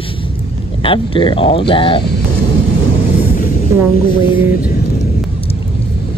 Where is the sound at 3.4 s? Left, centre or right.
Left.